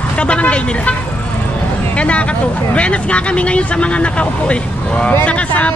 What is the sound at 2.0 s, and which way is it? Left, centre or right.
Speech, left.